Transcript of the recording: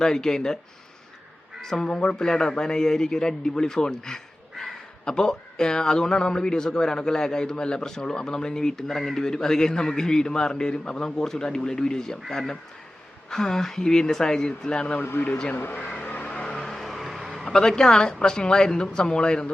ആയിരിക്കും അതിന്റെ സംഭവം. കുഴപ്പമില്ല കേട്ടോ, 15,000 ഒരു അടിപൊളി ഫോൺ. അപ്പോൾ അതുകൊണ്ടാണ് നമ്മൾ വീഡിയോസൊക്കെ വരാനൊക്കെ ലാഗായതും എല്ലാ പ്രശ്നങ്ങളും. അപ്പോൾ നമ്മളിനി വീട്ടിൽ നിന്ന് ഇറങ്ങേണ്ടി വരും, അത് കഴിഞ്ഞ് നമുക്ക് വീട് മാറേണ്ടി വരും. അപ്പോൾ നമുക്ക് കുറച്ചുകൂടി അടിപൊളിയായിട്ട് വീഡിയോ ചെയ്യാം. കാരണം ഈ വീടിന്റെ സാഹചര്യത്തിലാണ് നമ്മൾ വീഡിയോ ചെയ്യണത്. അപ്പോൾ അതൊക്കെയാണ് പ്രശ്നങ്ങളായിരുന്നു സംഭവങ്ങളായിരുന്നു.